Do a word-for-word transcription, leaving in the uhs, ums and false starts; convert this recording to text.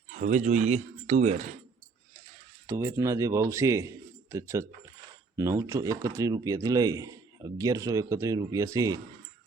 હવે જોઈએ તુવેર. તુવેરના જે ભાવ છે તે નવસો એકત્રીસ રૂપિયાથી લઈ અગિયારસો એકત્રીસ રૂપિયા છે.